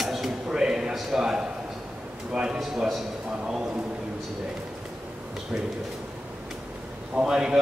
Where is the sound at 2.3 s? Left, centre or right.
Centre.